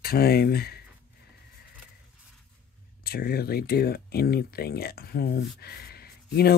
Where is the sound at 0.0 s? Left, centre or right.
Left.